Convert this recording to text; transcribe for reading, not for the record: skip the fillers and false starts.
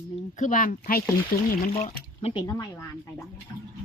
คือว่าไผ่กิมซุงนี่มันบ่มันเป็นหน่อไม้หวานไปแล้ว